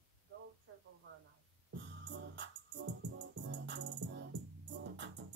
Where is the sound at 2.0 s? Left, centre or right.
Right.